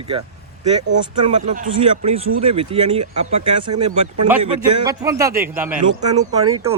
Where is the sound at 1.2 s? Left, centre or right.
Right.